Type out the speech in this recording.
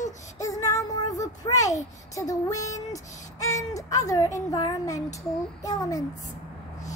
Is now more of a prey to the wind and other environmental elements.